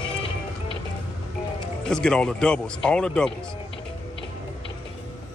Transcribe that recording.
Let's get all the doubles. All the doubles.